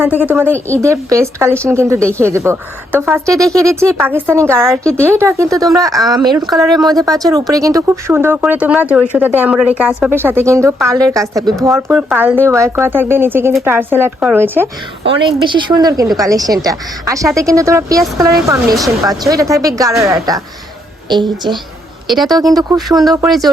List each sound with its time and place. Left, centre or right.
0.0 s a woman's voice: centre
4.8 s a woman's voice: centre
5.0 s a woman's voice: centre
23.1 s a woman's voice: centre